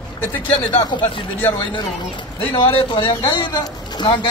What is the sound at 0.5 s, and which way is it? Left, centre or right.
Speech, left.